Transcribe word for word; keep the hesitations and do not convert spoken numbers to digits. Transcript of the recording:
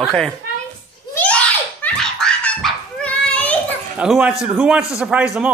Okay. Me! I want a surprise! Uh, who wants to, who wants to surprise the most?